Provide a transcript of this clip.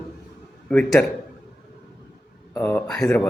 Victor, Hyderabad.